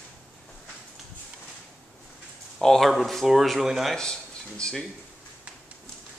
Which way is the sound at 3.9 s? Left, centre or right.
Centre.